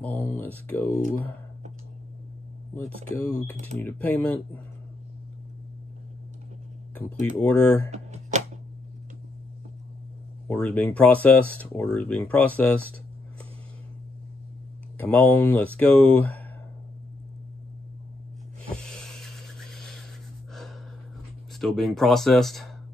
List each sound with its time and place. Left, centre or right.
0.0 s speech: centre
2.7 s speech: centre
7.1 s speech: centre
7.9 s a sound: right
10.5 s speech: centre
15.0 s speech: centre
18.8 s music: centre
21.5 s speech: centre